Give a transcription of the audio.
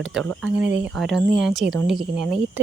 കൊടുത്തുള്ളൂ. അങ്ങനെ ദേ ഓരോന്ന് ഞാൻ ചെയ്തുകൊണ്ടിരിക്കുന്നതാണ്. ഇത്ര.